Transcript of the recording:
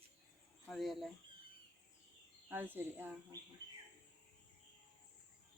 മതിയല്ലേ? അത് ശരി. ആ ആ ആ.